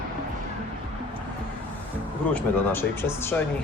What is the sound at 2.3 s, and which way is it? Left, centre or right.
Speech, centre.